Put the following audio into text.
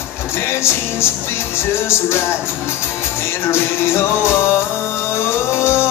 A pair of jeans fit just right, and the radio on.